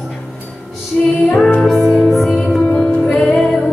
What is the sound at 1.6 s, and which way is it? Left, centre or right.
Music, centre.